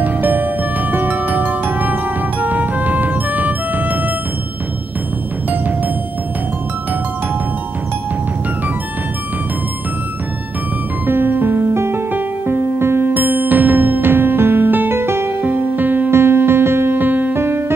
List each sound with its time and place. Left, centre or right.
0.0 s music: right
11.1 s music: right
13.1 s music: right
16.1 s music: right
17.4 s music: right